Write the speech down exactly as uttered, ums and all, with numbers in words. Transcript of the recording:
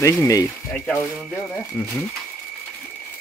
Três e meio. É que a outra não deu, né? Uhum.